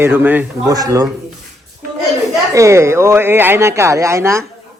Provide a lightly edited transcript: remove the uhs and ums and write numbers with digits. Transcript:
এই রুমে বসলো। এ ও এই আয়না কার? এই আয়না?